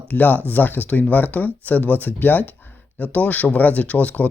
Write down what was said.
Для захисту інвертора це 25, для того, щоб в разі чогось.